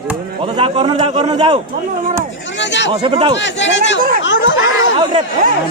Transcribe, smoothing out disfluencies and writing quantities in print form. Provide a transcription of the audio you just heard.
ପଦ ଯାଅ, କର୍ଣ୍ଣର ଯାଅ, କର୍ଣ୍ଣର ଯାଅ। ହଁ, ସେପଟେ ଯାଅ। ଆଉଟ ରେ।